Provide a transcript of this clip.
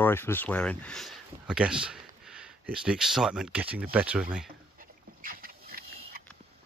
Sorry for the swearing. I guess it's the excitement getting the better of me.